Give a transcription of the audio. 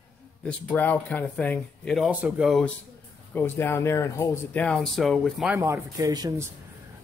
This brow kind of thing, it also goes down there and holds it down. So with my modifications,